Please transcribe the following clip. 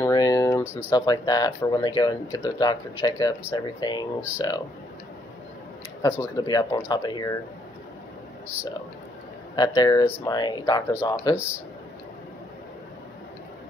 Rooms and stuff like that for when they go and get their doctor checkups and everything. So that's what's going to be up on top of here. So that there is my doctor's office.